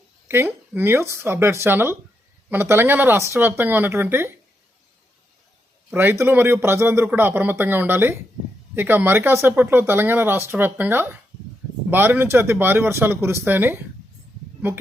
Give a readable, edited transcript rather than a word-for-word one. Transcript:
King News Updates channel. మన తెలంగాణ రాష్ట్ర వ్యాప్తంగా ఉన్నటువంటి రైతులు మరియు ప్రజలందరూ కూడా అప్రమత్తంగా ఉండాలి. ఇక మరి కాసేపట్లో తెలంగాణ రాష్ట్ర వ్యాప్తంగా భారీ నుంచి అతి భారీ వర్షాలు కురుస్తాయని.